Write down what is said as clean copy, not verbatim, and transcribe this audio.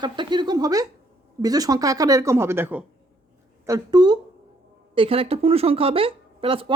আকারটা কীরকম হবে? বিজোড় সংখ্যা আকার এরকম হবে, দেখো। তাহলে 2, এখানে একটা পূর্ণ সংখ্যা হবে, প্লাস।